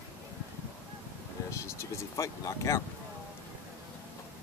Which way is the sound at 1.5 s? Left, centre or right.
Left.